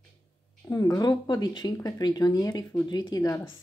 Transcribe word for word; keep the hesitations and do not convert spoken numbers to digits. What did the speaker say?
Un gruppo di cinque prigionieri fuggiti dalla